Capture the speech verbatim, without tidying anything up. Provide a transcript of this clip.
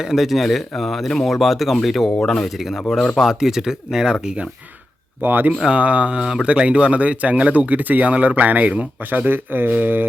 എന്താ വെച്ച് കഴിഞ്ഞാൽ അതിന് മോൾ ഭാഗത്ത് കംപ്ലീറ്റ് ഓടാണ് വെച്ചിരിക്കുന്നത്. അപ്പോൾ ഇവിടെ അവിടെ പാത്തി വെച്ചിട്ട് നേരെ ഇറക്കിയിരിക്കുകയാണ്. അപ്പോൾ ആദ്യം ആ, ഇവിടുത്തെ ക്ലൈൻറ്റ് പറഞ്ഞത് ചങ്ങല തൂക്കിയിട്ട് ചെയ്യാന്നുള്ളൊരു പ്ലാനായിരുന്നു. പക്ഷേ അത്.